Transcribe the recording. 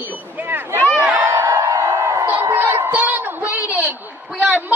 Yeah. So we are done waiting. We are.